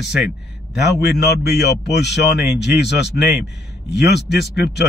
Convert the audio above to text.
That will not be your portion in Jesus' name. Use this scripture.